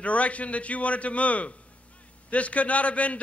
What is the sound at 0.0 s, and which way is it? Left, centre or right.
A man's voice, left.